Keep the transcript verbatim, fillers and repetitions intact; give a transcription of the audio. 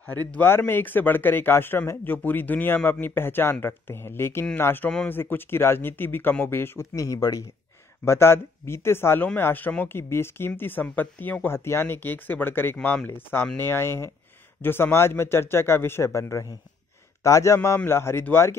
हरिद्वार में एक से बढ़कर एक आश्रम है जो पूरी दुनिया में अपनी पहचान रखते हैं, लेकिन इन आश्रमों में से कुछ की राजनीति भी कमोबेश उतनी ही बड़ी है। बता दें, बीते सालों में आश्रमों की बेशकीमती संपत्तियों को हथियाने के एक से बढ़कर एक मामले सामने आए हैं जो समाज में चर्चा का विषय बन रहे हैं। ताजा मामला हरिद्वार के।